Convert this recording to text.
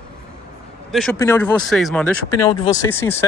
Deixa a opinião de vocês, mano. Deixa a opinião de vocês sincera.